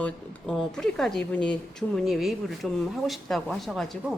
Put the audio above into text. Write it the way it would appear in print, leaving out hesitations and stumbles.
뿌리까지 이분이 주문이 웨이브를 좀 하고 싶다고 하셔가지고.